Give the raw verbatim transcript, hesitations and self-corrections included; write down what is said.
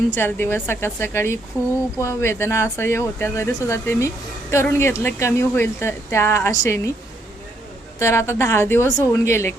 चार दिवस सकाळ सकाळी खूप वेदना असह्य होत्या, तरीसुद्धा ते मी करून घेतलं, कमी होईल तर त्या आशेने. तर आता दहा दिवस होऊन गेले.